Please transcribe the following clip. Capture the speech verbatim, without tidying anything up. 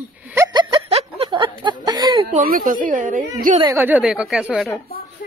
Mummy खुशी हो रही। जो देखो जो देखो कैसे बैठो।